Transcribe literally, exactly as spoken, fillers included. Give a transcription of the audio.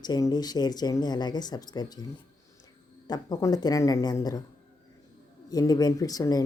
చేయండి, షేర్ చేయండి, అలాగే సబ్స్క్రైబ్ చేయండి. తప్పకుండా తినండి అండి అందరూ. ఎన్ని బెనిఫిట్స్ ఉన్నాయండి.